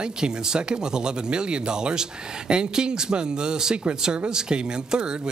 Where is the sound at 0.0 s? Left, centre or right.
Right.